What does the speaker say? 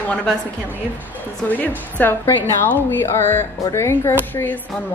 One of us, we can't leave. This is what we do. So right now we are ordering groceries on